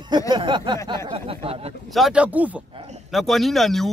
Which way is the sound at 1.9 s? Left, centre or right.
Centre.